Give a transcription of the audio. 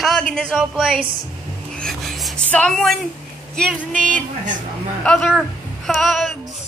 Hug in this whole place. Someone gives me other hugs.